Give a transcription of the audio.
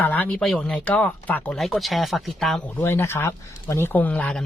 าระมีประโยชน์ไงก็ฝากกดไลค์กดแชร์ฝากติดตามโอด้วยนะครับ วันนี้คงลากัน